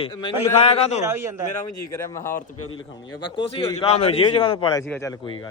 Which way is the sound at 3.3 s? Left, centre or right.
Centre.